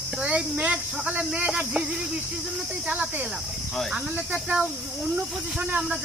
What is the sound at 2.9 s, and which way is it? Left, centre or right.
Speech, centre.